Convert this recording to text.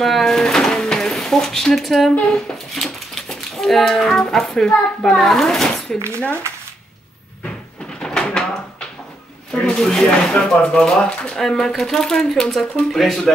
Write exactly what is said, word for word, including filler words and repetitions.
Mal eine Fruchtschnitte, ähm, Apfel, Banane, das ist für Lina. Bringst du hier einen Pampers, Baba? Einmal Kartoffeln für unser Kumpel. Bringst du